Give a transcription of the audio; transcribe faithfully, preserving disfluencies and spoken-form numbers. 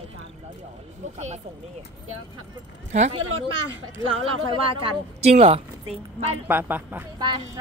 โอเค มาส่งนี่ เดี๋ยวขับ ฮะ ขึ้นรถมาแล้วเราค่อยว่ากัน จริงเหรอ จริง ไปไปไป ไป